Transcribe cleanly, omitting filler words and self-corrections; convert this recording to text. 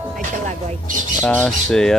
Ahí está el lago ahí. Ah, sí.